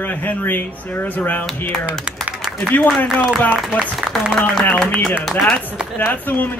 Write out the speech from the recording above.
Henry. Sarah's around here. If you want to know about what's going on in Alameda, that's the woman.